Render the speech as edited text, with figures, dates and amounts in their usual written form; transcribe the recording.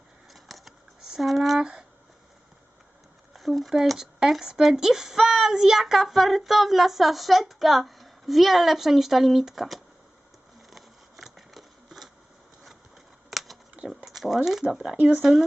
Salah. Lubecz, Expert i fans! Jaka fartowna saszetka! Wiele lepsza niż ta limitka. Żeby tak położyć? Dobra. I zostały nam